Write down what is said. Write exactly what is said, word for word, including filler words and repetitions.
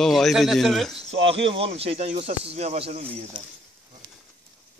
Baba ayıp ediyorsun. Su akıyor mu oğlum şeyden yoksa sızmaya başladım bir yerden.